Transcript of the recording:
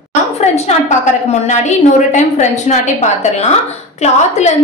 Long French not பார்க்கறதுக்கு முன்னாடி இன்னொரு டைம் ஃப்ரெஞ்ச் நாட்டே பார்த்துடலாம். கிளாத்ல.